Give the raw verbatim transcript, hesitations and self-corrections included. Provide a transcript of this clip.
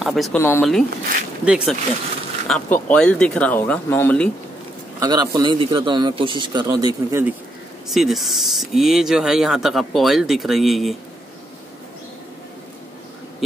आप इसको नॉर्मली देख सकते हैं, आपको ऑयल दिख रहा होगा नॉर्मली। अगर आपको नहीं दिख रहा तो मैं कोशिश कर रहा हूँ देखने के लिए। सी this, ये जो है यहाँ तक आपको ऑयल दिख रही है ये।